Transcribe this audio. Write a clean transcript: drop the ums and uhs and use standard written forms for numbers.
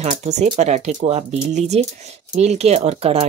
हाथों से पराठे को आप बेल लीजिए, बेल के और कड़ा।